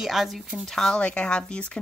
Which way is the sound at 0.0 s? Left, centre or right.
Centre.